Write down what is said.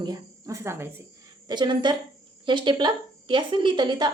घ्या असं सांगायचे. त्याच्यानंतर ह्या स्टेपला ते असं लिहिता लिहिता.